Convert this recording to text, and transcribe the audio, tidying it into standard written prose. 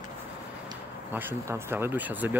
Машина там стояла. Иду сейчас заберу.